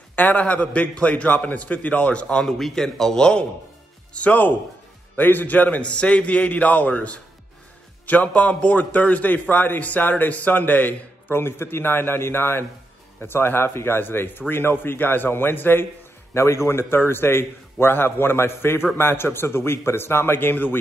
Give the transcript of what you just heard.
And I have a big play dropping. It's $50 on the weekend alone. So, ladies and gentlemen, save the $80. Jump on board Thursday, Friday, Saturday, Sunday for only $59.99. That's all I have for you guys today. 3-0 for you guys on Wednesday. Now we go into Thursday, where I have one of my favorite matchups of the week, but it's not my game of the week.